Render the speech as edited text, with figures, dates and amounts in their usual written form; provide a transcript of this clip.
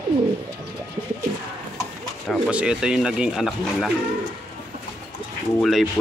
Tapos ito yung naging anak nila. Kulay.